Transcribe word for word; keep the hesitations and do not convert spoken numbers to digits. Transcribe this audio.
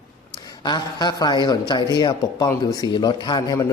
อ่ะถ้าใครสนใจที่จะปกป้องผิวสีรถท่านให้มัน